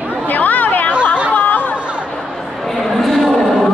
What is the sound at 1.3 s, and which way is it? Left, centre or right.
Chatter, left.